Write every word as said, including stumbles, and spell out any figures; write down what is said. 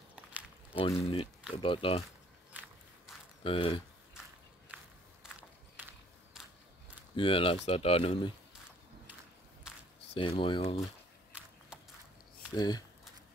On nyt tota, öö, yöllä satanut, niin se voi olla se.